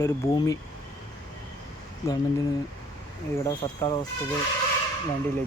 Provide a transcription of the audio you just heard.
ഒരു ഭൂമി ഗവൺമെൻറ്റിന് ഇവിടെ സർക്കാർ ഹോസ്പിറ്റൽ വേണ്ടി.